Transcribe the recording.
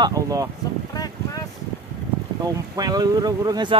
Allah. Strike, Mas. Tompel urung-urung.